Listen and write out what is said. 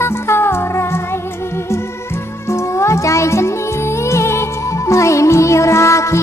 สักเท่าไร หัวใจฉันนี้ ไม่มีราคี